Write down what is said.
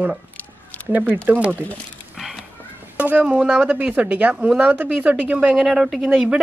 ഗുണം, പിന്നെ പിട്ടും പോത്തില്ല. നമുക്ക് മൂന്നാമത്തെ പീസ് ഒട്ടിക്കാം. മൂന്നാമത്തെ പീസ് ഒട്ടിക്കുമ്പോൾ എങ്ങനെയാണ് ഒട്ടിക്കുന്നത്? ഇവിടെ.